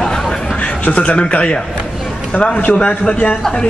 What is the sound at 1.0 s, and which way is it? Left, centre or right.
A man's voice, left.